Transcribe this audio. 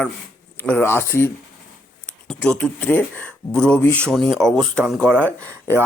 রাশির চতুর্থে রবি শনি অবস্থান করায়।